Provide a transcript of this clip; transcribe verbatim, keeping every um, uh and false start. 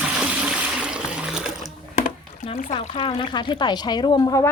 น้ำซาวข้าวนะคะ ที่ต่ายใช้ร่วมเพราะว่า